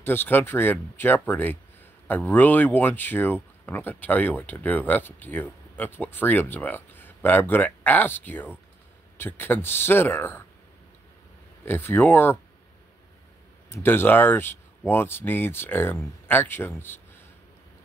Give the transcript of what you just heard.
This country in jeopardy, I really want you, I'm not going to tell you what to do. That's up to you. That's what freedom's about. But I'm going to ask you to consider if your desires, wants, needs, and actions